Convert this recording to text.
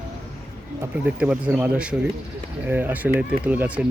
আপনি দেখতে পাচ্ছেন মাজার শরীফ আসলে তেঁতুল গাছের।